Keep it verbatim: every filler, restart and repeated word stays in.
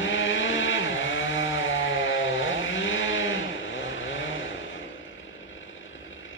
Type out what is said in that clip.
(no speech)